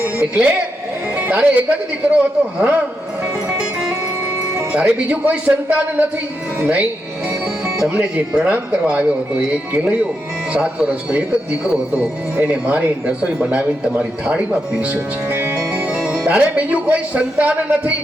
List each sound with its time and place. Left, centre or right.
0.0 s a man's voice: centre
4.7 s a man's voice: centre
7.8 s a man's voice: centre; by 15.8 s right
15.9 s speech: centre